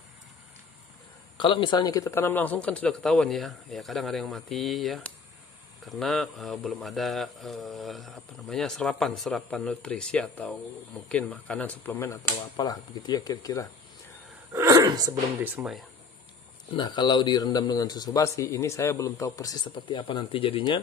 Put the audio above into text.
Kalau misalnya kita tanam langsung kan sudah ketahuan ya, ya kadang ada yang mati ya, karena belum ada serapan nutrisi atau mungkin makanan suplemen atau apalah begitu ya kira-kira sebelum disemai. Nah, kalau direndam dengan susu basi ini saya belum tahu persis seperti apa nanti jadinya.